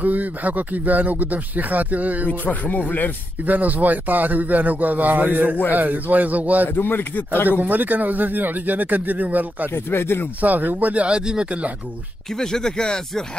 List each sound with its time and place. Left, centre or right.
0.0 s speech: right
2.2 s speech: left
3.4 s speech: right
6.7 s speech: left
7.4 s speech: right
9.8 s speech: left
10.4 s speech: right
11.1 s speech: right
12.4 s speech: centre